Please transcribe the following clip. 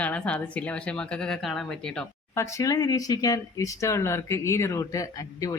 കാണാൻ സാധിച്ചില്ല. പക്ഷെ മക്കൾക്കൊക്കെ കാണാൻ പറ്റി കേട്ടോ. പക്ഷികളെ നിരീക്ഷിക്കാൻ ഇഷ്ടമുള്ളവർക്ക് ഈ ഒരു റൂട്ട് അടിപൊളി.